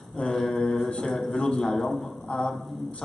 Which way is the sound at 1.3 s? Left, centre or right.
Left.